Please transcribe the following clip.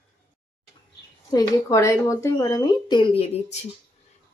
তো এই যে কড়াইয়ের মধ্যে এবার আমি তেল দিয়ে দিচ্ছি।